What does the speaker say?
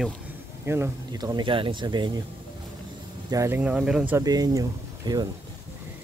Yun oh, dito kami galing sa venue. Galing na kami ron sa venue. Ayun.